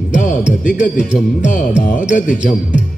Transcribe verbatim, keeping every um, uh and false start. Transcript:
Da gadi gadi jum da da gadi jum.